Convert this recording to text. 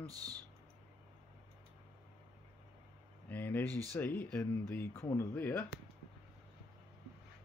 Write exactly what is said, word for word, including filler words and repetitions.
And as you see in the corner there,